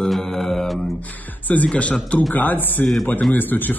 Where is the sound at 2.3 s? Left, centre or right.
Left.